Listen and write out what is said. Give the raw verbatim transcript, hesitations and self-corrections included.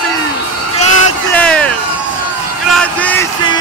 Grazie! Grandissimi!